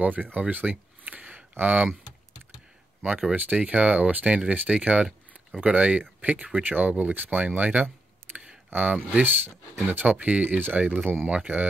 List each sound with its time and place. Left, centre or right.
0.0 s speech: right
3.3 s speech: right